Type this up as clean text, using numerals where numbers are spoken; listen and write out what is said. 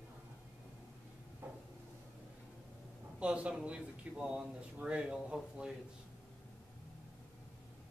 Plus, I'm going to leave the cue ball on this rail. Hopefully it's